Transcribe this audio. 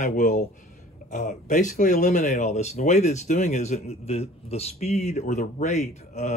Will basically eliminate all this. And the way that it's doing is the speed or the rate